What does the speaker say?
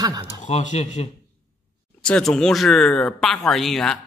看看吧。好，行行。这总共是8块银元。